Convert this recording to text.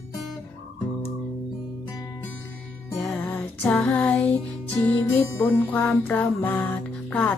อย่าใช้ชีวิตบนความประมาทพลาด